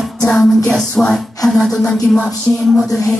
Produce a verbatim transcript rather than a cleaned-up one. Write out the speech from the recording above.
다음은 guess what? 하나도 남김없이 모두 해.